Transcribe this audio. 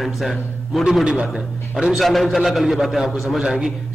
हैं, मोटी मोटी बातें, और इंशाल्लाह कल ये बातें आपको समझ आएंगी।